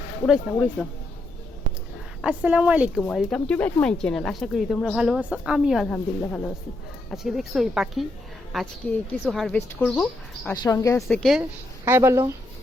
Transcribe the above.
উড়াইস না, উড়াইস না। আসসালামু আলাইকুম, welcome to back my channel. আশা করি তোমরা ভালো আছো, আমিও আলহামদুলিল্লাহ ভালো আছি। আজকে দেখছো এই পাখি, আজকে কিছু হারভেস্ট করব। আর সঙ্গে আছে কে? হাই বলো।